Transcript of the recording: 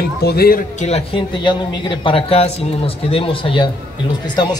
En poder que la gente ya no migre para acá, sino nos quedemos allá. Y los que estamos